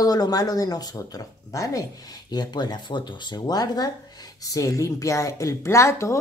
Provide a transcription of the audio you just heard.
Lo malo de nosotros, ¿vale? Y después la foto se guarda, se limpia el plato.